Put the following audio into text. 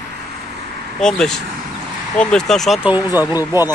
15. 15 tane şu an tavuğumuz var burada bu alanda.